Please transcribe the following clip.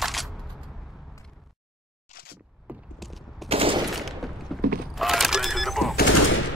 I planted the bomb.